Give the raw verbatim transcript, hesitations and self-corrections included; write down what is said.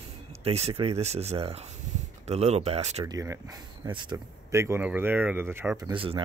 Basically, this is uh, the little bastard unit. That's the big one over there under the tarp, and this is now.